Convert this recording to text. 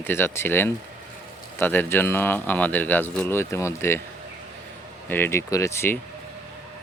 নিতে চাচ্ছিলেন, তাদের জন্য আমাদের গাছগুলো ইতিমধ্যে রেডি করেছি।